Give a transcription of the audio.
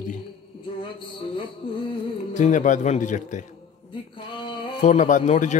دي. 3 نه بعد 1 digit دی، 4 نه بعد no digit.